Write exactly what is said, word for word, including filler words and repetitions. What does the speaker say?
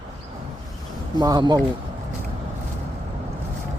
Mamaw.